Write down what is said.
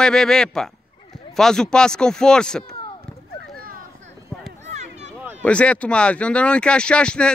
É bebê, pá. Faz o passe com força, pá. Pois é, Tomás, ainda não encaixaste.